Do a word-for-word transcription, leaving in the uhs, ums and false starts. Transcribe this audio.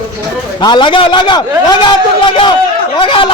हाँ, लगाओ लगाओ लगाओ, तुम लगाओ लगाओ।